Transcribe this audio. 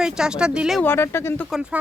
এই চার্জটা দিলে অর্ডারটা কিন্তু কনফার্ম।